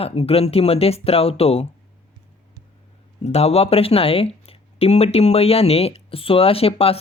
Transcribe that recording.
ग्रंथीमध्ये स्त्रावतो. दहावा प्रश्न आहे, टिंबटिंब याने 1665.